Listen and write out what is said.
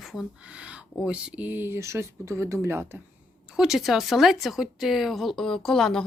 Ось, і щось буду видумляти. Хочеться оселедця, хоч ти кола на.